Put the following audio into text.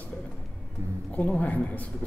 この前ね、それこ